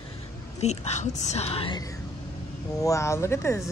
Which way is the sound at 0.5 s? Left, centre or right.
Centre.